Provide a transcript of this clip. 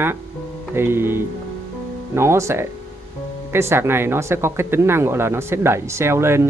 Thì nó sẽ, cái sạc này nó sẽ có cái tính năng gọi là nó sẽ đẩy cell lên.